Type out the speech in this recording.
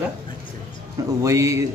वही।